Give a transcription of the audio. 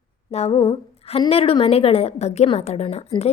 ನಾವು 12 ಮನೆಗಳ ಬಗ್ಗೆ ಮಾತಾಡೋಣ. ಅಂದರೆ.